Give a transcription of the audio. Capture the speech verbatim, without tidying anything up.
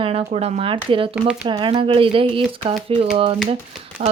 ಪ್ರಯಾಣ ಕೂಡ ಮಾಡ್ತೀರಾ. ತುಂಬ ಪ್ರಯಾಣಗಳಿದೆ ಈ ಸ್ಕಾರ್ಪಿಯೋ ಅಂದರೆ.